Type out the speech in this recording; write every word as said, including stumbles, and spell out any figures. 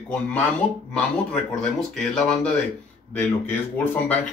Con Mammoth. Mammoth, recordemos que es la banda de, de lo que es Wolfgang Van.